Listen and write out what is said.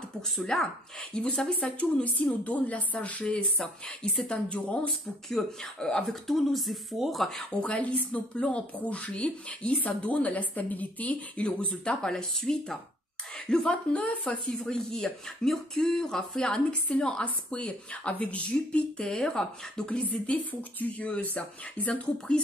Pour cela. Et vous savez, Saturne aussi nous donne la sagesse et cette endurance pour que, avec tous nos efforts, on réalise nos plans, projets et ça donne la stabilité et le résultat par la suite. Le 29 février, Mercure fait un excellent aspect avec Jupiter, donc les idées fructueuses, les entreprises.